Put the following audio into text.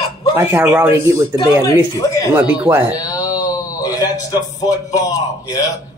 Watch how raw they get with the bear. Listen, I'm gonna be quiet. No. That's the football. Yeah.